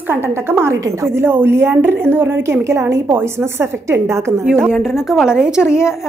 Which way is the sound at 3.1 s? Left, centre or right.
Right.